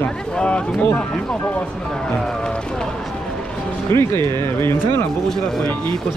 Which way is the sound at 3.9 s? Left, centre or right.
Left.